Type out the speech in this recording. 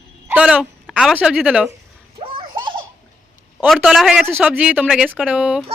তোলো, আবার সবজি তোলো। ওর তোলা হয়ে গেছে সবজি, তোমরা গেস করো।